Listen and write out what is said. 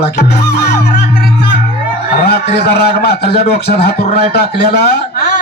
केला. रात्रीचा. रात्रीचा राग म्हातारच्या डोक्यात हातून नाही टाकलेला.